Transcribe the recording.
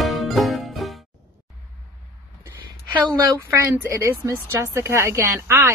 Hello friends, it is Miss Jessyka again. I